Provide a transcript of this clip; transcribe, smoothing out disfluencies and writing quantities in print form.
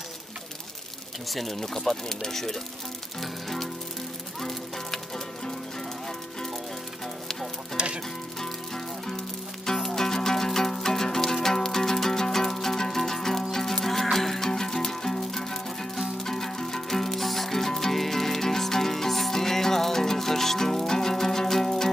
Kimsenin önünü kapatmayayım ben şöyle. Ӧскӧн јерибис бистиҥ алкышту.